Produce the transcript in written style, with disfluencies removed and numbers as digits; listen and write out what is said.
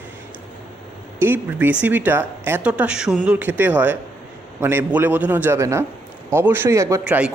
এই রেসিপিটা এতটা সুন্দর খেতে হয়, মানে বলে বোঝানো যাবে না। অবশ্যই একবার ট্রাই।